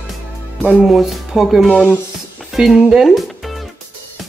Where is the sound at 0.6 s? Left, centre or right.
Right.